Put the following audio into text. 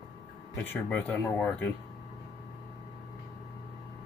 Make sure both of them are working.